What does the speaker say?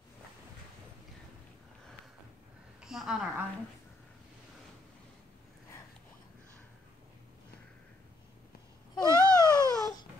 Not on our eyes.